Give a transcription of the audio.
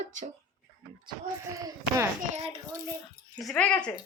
আচ্ছা, হ্যাঁ, হিসেবে পেয়ে গেছে।